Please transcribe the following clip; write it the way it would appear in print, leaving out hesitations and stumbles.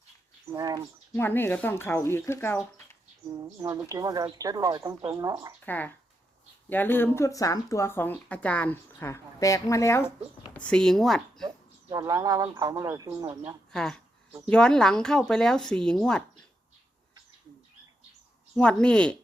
แม่น งวดนี้ก็ต้องเข้าอีกคือเก่า งวดเมื่อกี้มันก็700ตรงๆเนาะ ค่ะ อย่าลืมชุดสามตัวของอาจารย์ค่ะ แตกมาแล้วสี่งวด ย้อนหลังมามันเข้ามาเลยสี่งวดเนี่ย ค่ะ ย้อนหลังเข้าไปแล้วสี่งวด งวดนี้